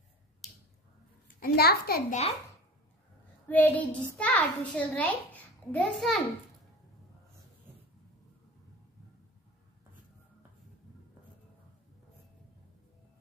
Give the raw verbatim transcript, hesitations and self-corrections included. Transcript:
And after that, where did you start? We shall write the sun.